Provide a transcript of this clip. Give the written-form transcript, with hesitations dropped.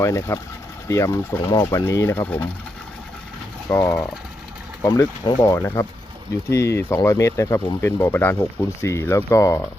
อยนะครับ เตรียมส่งมอบวันนี้นะครับผม ก็ ความลึกของบ่อนะครับ อยู่ที่ 200 เมตรนะครับ ผมเป็นบ่อบาดาล6คูณ4แล้วก็